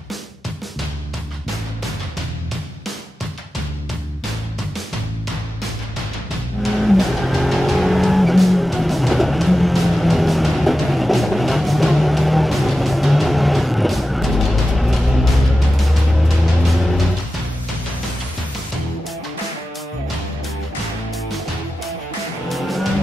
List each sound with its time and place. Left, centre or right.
6.6 s vehicle: centre
15.7 s music: centre
22.5 s vehicle: centre